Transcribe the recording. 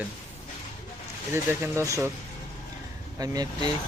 এই যে দেখেন দর্শক, আমি একটি